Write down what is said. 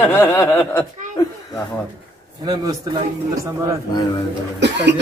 Rahmat. Men ham o'z tilagimni bildirsam bo'ladi. Mayli, mayli.